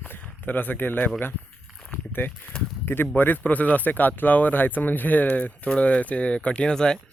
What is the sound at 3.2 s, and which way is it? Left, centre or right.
Speech, left.